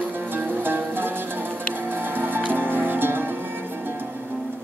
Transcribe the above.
(no speech)